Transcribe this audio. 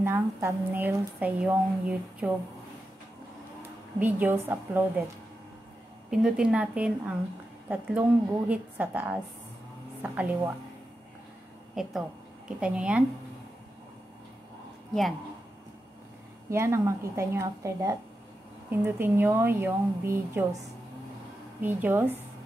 Ng thumbnail sa iyong YouTube videos uploaded. Pindutin natin ang tatlong guhit sa taas sa kaliwa. Ito. Kita nyo yan? Yan. Yan ang makita nyo after that. Pindutin nyo yung videos. Videos.